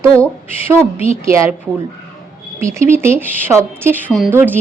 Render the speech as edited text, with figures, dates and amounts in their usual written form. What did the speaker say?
তো so be careful. পৃথিবীতে সবচেয়ে সুন্দর।